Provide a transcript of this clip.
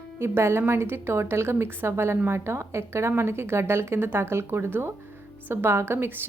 ఈ బెల్లం అనేది టోటల్గా మిక్స్ అవ్వాలన్నమాట. ఎక్కడ మనకి గడ్డల కింద తగలకూడదు. సో బాగా మిక్స్.